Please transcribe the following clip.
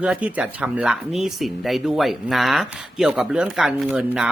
พื่อที่จะชำระหนี้สินได้ด้วยนะ เกี่ยวกับเรื่องการเงินนะ